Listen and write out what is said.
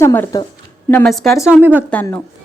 समर्थ. नमस्कार स्वामी भक्तांनो.